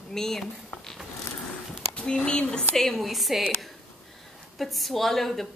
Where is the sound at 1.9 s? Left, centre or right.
Centre.